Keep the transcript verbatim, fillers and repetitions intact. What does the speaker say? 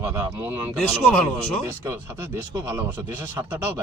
কথা, মন দেশকেও ভালোবাসো। দেশকে সাথে দেশকেও ভালোবাসো, দেশের স্বার্থটাও।